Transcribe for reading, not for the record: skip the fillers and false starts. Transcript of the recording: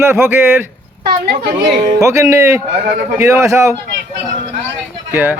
আপনার ফকির ফকির নি কিরম আসাও কে?